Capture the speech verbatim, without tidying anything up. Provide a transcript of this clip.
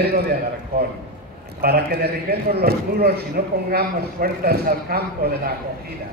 De Alarcón, para que derribemos los muros y no pongamos puertas al campo de la acogida.